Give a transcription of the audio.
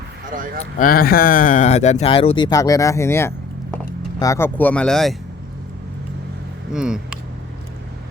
อร่อยครับ อาจารย์ชายรู้ที่พักเลยนะทีเนี้ย พาครอบครัวมาเลย